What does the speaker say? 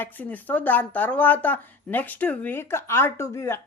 Vaccine ఇస్తావు. దాని తర్వాత next week R2B.